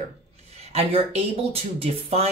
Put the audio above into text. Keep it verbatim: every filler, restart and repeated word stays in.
And you're able to define